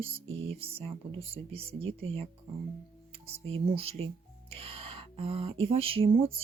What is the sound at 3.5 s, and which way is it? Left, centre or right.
Speech, right.